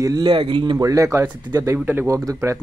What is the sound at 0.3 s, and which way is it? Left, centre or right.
Speech, right.